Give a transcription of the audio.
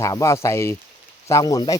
ถามว่าใส่แซลมอนได้